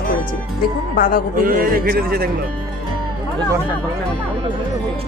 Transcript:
করেছি। দেখুন বাঁধাকপি হয়ে গেছে।